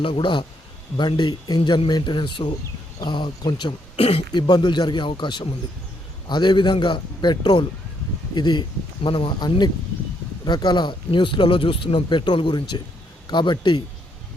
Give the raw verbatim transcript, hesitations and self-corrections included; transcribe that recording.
కూడా బండి engine maintenance కొంచెం ఇబ్బందులు జరిగే అవకాశం ఉంది. అదేవిధంగా పెట్రోల్, ఇది మనం అన్ని రకాల న్యూస్లలో చూస్తున్నాం పెట్రోల్ గురించి. కాబట్టి.